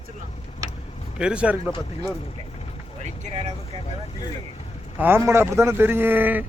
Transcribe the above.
பெருசா இருக்குடா, 10 கிலோ இருக்கும். ஆமாடா, அப்படித்தானே தெரியும்.